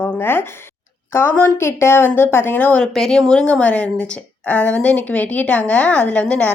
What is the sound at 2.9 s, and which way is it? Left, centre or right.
A woman's voice, centre.